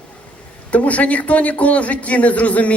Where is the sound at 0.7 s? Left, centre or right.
Left.